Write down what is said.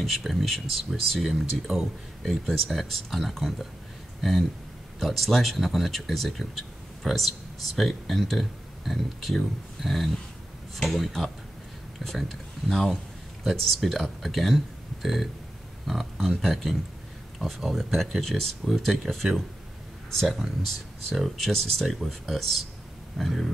Permissions with cmdo A plus X anaconda and dot slash anaconda to execute. Press space, enter, and Q, and following up with enter. Now let's speed up again the unpacking of all the packages. Will take a few seconds, so just stay with us and you